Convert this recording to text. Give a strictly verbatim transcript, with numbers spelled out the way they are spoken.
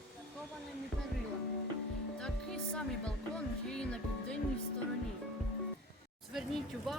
Кованими перилами. Такий самий балкон є і на південній стороні. Зверніть увагу.